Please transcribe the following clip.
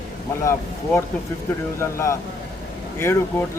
మళ్ళా 4th 5th డివిజన్ల 7 కోట్ల.